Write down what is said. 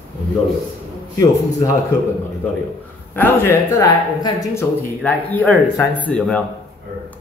有道理哦，又有复制他的课本哦，有道理哦。来，同学，再来，我们看精熟题，来1、2、3、4有没有？ 2。